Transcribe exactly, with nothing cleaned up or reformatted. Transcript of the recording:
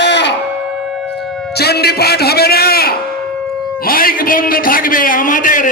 চণ্ডীপাঠ হবে না, মাইক বন্ধ থাকবে। আমাদের।